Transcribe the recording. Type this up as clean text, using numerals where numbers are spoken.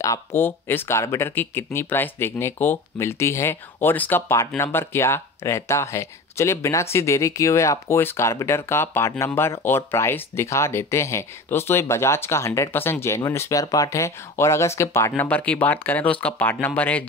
आपको इस कार्बोरेटर की कितनी प्राइस देखने को मिलती है और इसका पार्ट नंबर क्या रहता है। चलिए बिना किसी देरी किए हुए आपको इस कार्बोरेटर का पार्ट नंबर और प्राइस दिखा देते हैं। दोस्तों ये बजाज का 100% genuine spare part है और अगर इसके पार्ट नंबर की बात करें तो इसका पार्ट नंबर है।